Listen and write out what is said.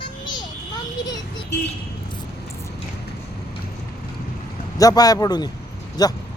जा पाया पडून ये. जा.